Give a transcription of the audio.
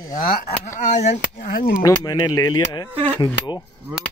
तो मैंने ले लिया है दो।